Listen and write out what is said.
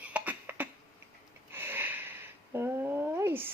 เอ้ย